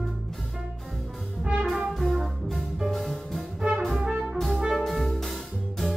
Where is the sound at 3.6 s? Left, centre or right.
Centre.